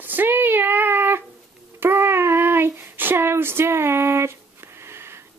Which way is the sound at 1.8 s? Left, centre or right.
Right.